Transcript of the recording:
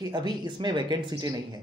कि अभी इसमें वैकेंट सीटें नहीं है।